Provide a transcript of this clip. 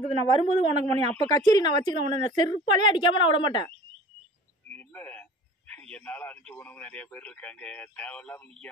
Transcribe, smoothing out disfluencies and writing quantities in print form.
நான் வரும்போது உனக்கு மணி அப்போ கச்சேரி நான் வச்சுக்கிறேன். உன்னை நான் செருப்பாலே அடிக்காம நான் விட மாட்டேன். இல்ல, என்னால அழிஞ்சு போனவங்க நிறைய பேர் இருக்காங்க. தேவையில்லாம நீ.